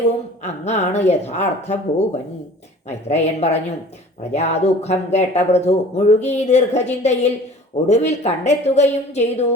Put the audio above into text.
അങ്ങാണ് യഥാർത്ഥ ഭൂപൻ. മൈത്രേയൻ പറഞ്ഞു. പ്രജാദുഃഖം കേട്ട പൃഥു മുഴുകി ദീർഘചിന്തയിൽ ഒടുവിൽ കണ്ടെത്തുകയും ചെയ്തു.